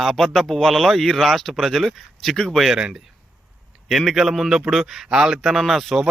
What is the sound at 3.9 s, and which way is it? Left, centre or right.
A man's voice, centre.